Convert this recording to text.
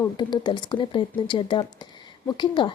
ఉంటుందో తెలుసుకునే ప్రయత్నం చేద్దాం. ముఖ్యంగా.